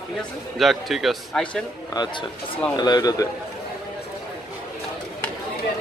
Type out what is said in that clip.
ঠিক আছে, যাক ঠিক আছে, আইসেন। আচ্ছা, আসসালামু আলাইকুম। এটা।